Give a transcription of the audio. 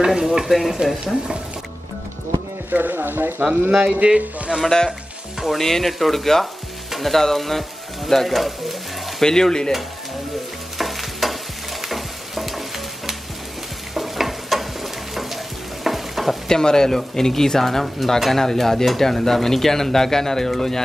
ഉള്ളി മൂത്തതിന് ശേഷം നന്നായിട്ട് നമ്മുടെ ഒണിയൻ ഇട്ട് കൊടുക്കുക. എന്നിട്ട് അതൊന്ന് ഇതാക്കുക. വലിയ ഉള്ളി അല്ലേ? സത്യം പറയാലോ, എനിക്ക് ഈ സാധനം ഉണ്ടാക്കാൻ അറിയില്ല. ആദ്യമായിട്ടാണ് ഇതാ എനിക്കാണ് ഉണ്ടാക്കാൻ അറിയുള്ളൂ. ഞാൻ.